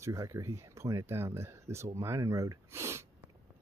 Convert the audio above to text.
Through hiker, he pointed down this old mining road.